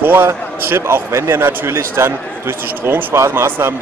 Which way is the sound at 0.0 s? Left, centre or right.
Right.